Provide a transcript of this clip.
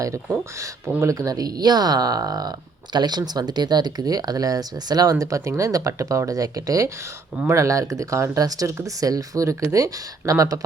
இருக்கும். பொங்கலுக்கு நிறையா கலெக்ஷன்ஸ் வந்துகிட்டே தான் இருக்குது. அதில் ஸ்பெஷலாக வந்து பார்த்திங்கன்னா இந்த பட்டு பாவாடை ஜாக்கெட்டு ரொம்ப நல்லா இருக்குது. கான்ட்ராஸ்ட்டும் இருக்குது, செல்ஃபும் இருக்குது. நம்ம இப்போ.